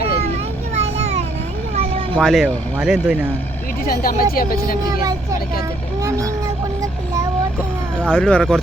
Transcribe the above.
വലയോ? വല എന്തിനാ? വീട്ടിൽ ചെന്നിട്ട് അമ്മച്ചി അപ്പച്ചനെ പിടിക്കാൻ വലക്കകത്തിട്ട്. അവരോട് പറ. കുറച്ച്.